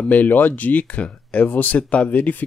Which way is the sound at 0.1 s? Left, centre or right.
Left.